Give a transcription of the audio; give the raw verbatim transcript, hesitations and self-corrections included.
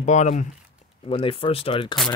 Bought them when they first started coming.